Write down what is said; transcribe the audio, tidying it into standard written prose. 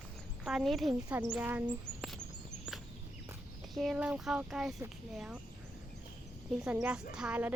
ตอนนี้ถึงสัญญาณ ที่เริ่มเข้าใกล้สุดแล้ว ถึงสัญญาณสุดท้ายแล้ว